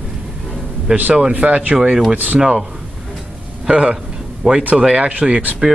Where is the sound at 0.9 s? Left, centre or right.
Right.